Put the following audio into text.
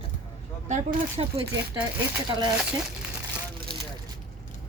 তারপর হচ্ছে আপু এই যে একটা কালার আছে।